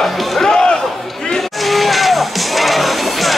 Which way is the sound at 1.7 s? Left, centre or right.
Centre.